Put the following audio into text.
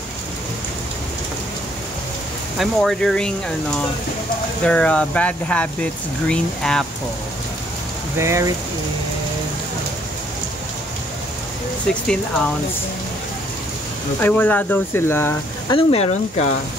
I'm ordering their Bad Habits Green Apple. There it is. 16 ounce. Ay, wala daw sila. Anong meron ka?